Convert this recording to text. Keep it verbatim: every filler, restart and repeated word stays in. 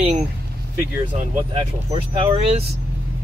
Figures on what the actual horsepower is.